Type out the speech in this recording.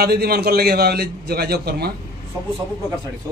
ଦିଦି ମାନଙ୍କର ଲାଗି ହେବା ବୋଇଲେ ଯୋଗାଯୋଗ କର୍ମା। ସବୁ ପ୍ରକାର ଶାଢ଼ୀ, ସବୁ।